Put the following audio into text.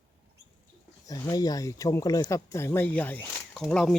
ใหญ่ไม่ใหญ่ชมกันเลยครับ ใหญ่ไม่ใหญ่ของเรามี